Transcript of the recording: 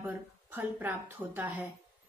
फल प्राप्त होता है।